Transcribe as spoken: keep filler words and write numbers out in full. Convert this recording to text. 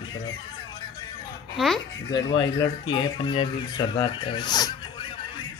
हैं? गरवा एक लड़की है पंजाबी सरदार का।